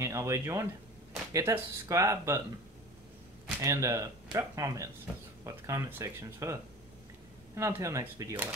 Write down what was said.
Ain't already joined, hit that subscribe button and drop comments. That's what the comment section's for. And until next video, I